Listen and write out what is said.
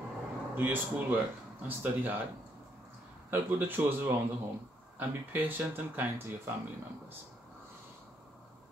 Do your schoolwork and study hard. Help with the chores around the home and be patient and kind to your family members.